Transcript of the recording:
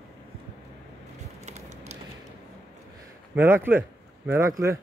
Meraklı. Meraklı.